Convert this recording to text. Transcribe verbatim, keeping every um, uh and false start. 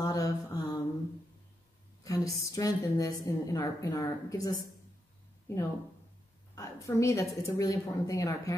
Lot of um, kind of strength in this, in, in our, in our, gives us, you know, uh, for me, that's, it's a really important thing in our parenting.